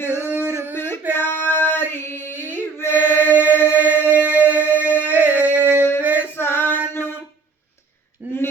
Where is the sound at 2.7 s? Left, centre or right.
Left.